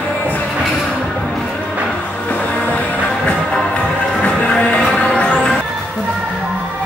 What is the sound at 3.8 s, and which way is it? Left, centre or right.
Music, centre.